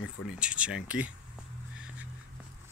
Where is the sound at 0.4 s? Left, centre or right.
Centre.